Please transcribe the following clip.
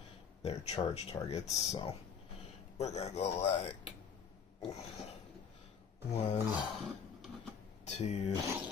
They're charge targets, so we're gonna go like 1, 2,